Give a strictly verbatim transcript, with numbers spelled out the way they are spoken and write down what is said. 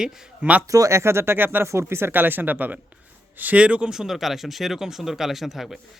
মাত্র এক হাজার টাকায় আপনারা ফোর পিসের কালেকশনটা পাবেন। সেরকম সুন্দর কালেকশন, সেরকম সুন্দর কালেকশন থাকবে।